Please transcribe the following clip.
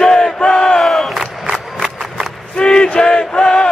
Brown! CJ Brown!